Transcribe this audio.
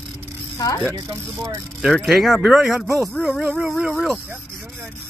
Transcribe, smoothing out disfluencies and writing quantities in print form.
Huh? Yeah. Here comes the board. There, hang on. Be ready, hon. Pull. Reel, reel, reel, reel, reel. Yep, you're doing good.